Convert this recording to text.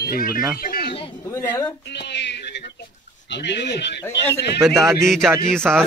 एक मिनट ना। अपने दादी चाची सास।